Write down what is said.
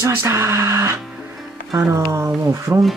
しました。もうフロン